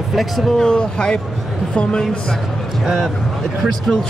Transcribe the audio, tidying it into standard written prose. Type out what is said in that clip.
Flexible, high performance, crystal.